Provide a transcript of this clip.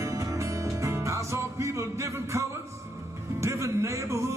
I saw people different colors, different neighborhoods.